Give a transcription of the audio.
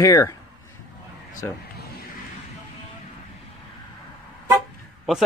Here. So, what's